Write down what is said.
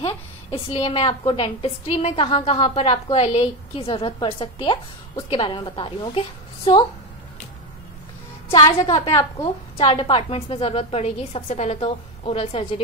हैं, इसलिए मैं आपको डेंटिस्ट्री में कहाँ कहाँ पर आपको LA की ज़रूरत पड़ सकती है उसके बारे में बता रही हूँ। ओके, सो चार जगह पे आपको चार डिपार्टमेंट्स में ज़रूरत पड़ेगी। सबसे पहले तो ओरल सर्जरी।